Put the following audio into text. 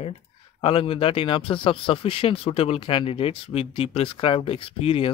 Along with that, in absence of sufficient suitable candidates with the prescribed experience.